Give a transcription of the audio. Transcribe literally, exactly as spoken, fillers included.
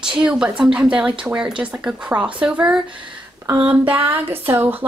too, but sometimes I like to wear it just like a crossover um, bag. So